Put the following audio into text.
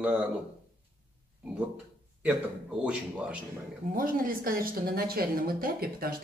Ну, вот это очень важный момент. Можно ли сказать, что на начальном этапе, потому что